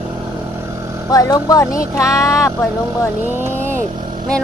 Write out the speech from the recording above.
ปล่อยลงบ่อนี้ค่ะ ปล่อยลงบ่อนี้